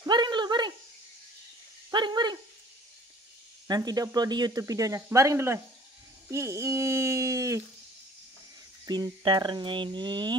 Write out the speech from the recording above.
Baring dulu, baring. Baring, baring. Nanti di-upload di YouTube videonya. Baring dulu. Ih, pintarnya ini.